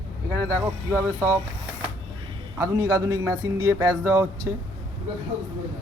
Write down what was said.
এখানে দেখো কিভাবে সব আধুনিক আধুনিক মেশিন দিয়ে প্যাচ দেওয়া হচ্ছে।